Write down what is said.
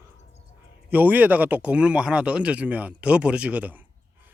요 위에다가 또 그물망 하나 더 얹어주면 더 벌어지거든.